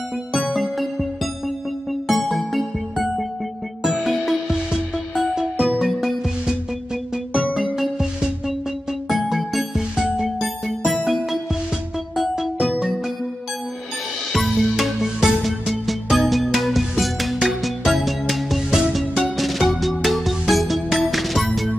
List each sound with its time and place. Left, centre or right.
0.3 s music: centre
7.5 s music: centre
14.3 s music: centre